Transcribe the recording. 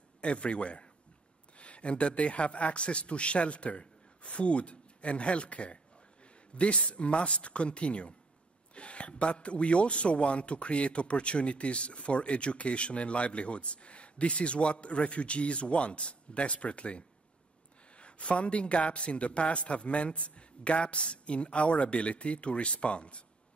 Everywhere, and that they have access to shelter, food, and healthcare. This must continue. But we also want to create opportunities for education and livelihoods. This is what refugees want desperately. Funding gaps in the past have meant gaps in our ability to respond.